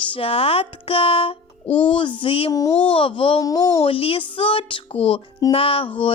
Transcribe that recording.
Чатка. У зимовому лісочку на